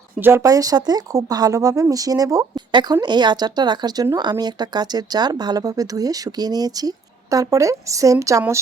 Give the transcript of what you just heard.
জলপাইয়ের সাথে খুব ভালোভাবে মিশিয়ে নেব। এখন এই আচারটা রাখার জন্য আমি একটা কাচের জার ভালোভাবে ধুয়ে শুকিয়ে নিয়েছি। তারপরে সেম চামচ।